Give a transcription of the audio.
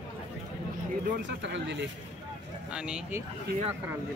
ही 2.70ला दिली. आणि ही? ही 11ला दिली.